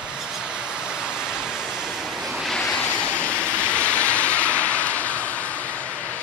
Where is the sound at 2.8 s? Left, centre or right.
Left.